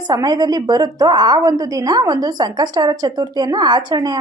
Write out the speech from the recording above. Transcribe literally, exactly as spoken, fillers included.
ಸಮಯದಲ್ಲಿ ಬರುತ್ತೋ ಆ ಒಂದು ದಿನ ಒಂದು ಸಂಕಷ್ಟಹರ ಚತುರ್ಥಿಯನ್ನು ಆಚರಣೆ.